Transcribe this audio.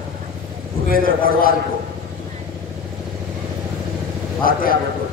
भूपेन्द्र बडवालको हत्या भएको।